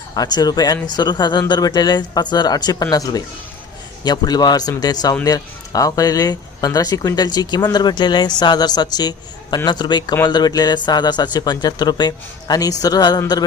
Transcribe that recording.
800 रुपये आणि सर्वसाधारण दर भेटलेले आहे 5850 रुपये. यापुढील बाजार समिती आहे सावनेर. आवक आलेले 1500 क्विंटलची. किमान दर भेटलेले आहे 6750 रुपये, कमाल दर भेटलेले आहे 6775 रुपये आणि सर्वसाधारण दर.